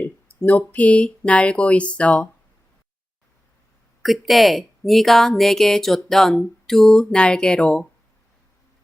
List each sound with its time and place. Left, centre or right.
0.0 s speech: centre
4.0 s speech: centre